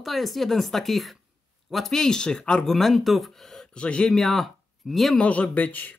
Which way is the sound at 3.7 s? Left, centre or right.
Left.